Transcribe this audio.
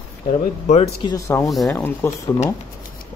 यार भाई, बर्ड्स की जो साउंड है उनको सुनो।